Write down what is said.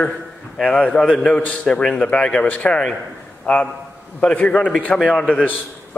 And I had other notes that were in the bag I was carrying. But if you're going to be coming onto this